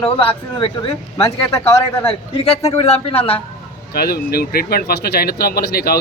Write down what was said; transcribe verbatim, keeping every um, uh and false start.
రోజులు ఆక్సిజన్ పెట్టుర్రి, మంచిగా అయితే కవర్ అవుతున్నారు. వీడికి వచ్చినాక వీడు చంపిండు అన్న. కాదు, నువ్వు ట్రీట్మెంట్ ఫస్ట్ నుంచి అయినప్పుడు నీకు.